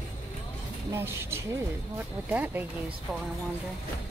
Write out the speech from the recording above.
Mesh tube. What would that be used for, I wonder?